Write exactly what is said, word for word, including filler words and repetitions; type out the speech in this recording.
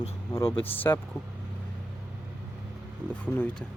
Робить сцепку. Телефонуйте.